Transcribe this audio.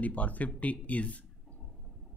The power 50 is.